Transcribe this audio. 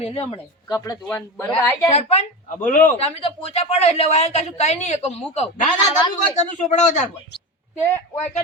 એટલે હમણે. કપડાં ધોવાનું બરોબર આવી જાય ને? સરપંચ. હા, બોલો. તમે તો પોચા પડો એટલે વાયર કશું કઈ નહીં, એક હું કહું. ના ના, તમે કહો, તમે સોપડાવો ચાર. તે.